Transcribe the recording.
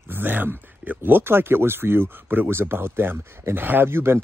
them. It looked like it was for you, but it was about them. And have you been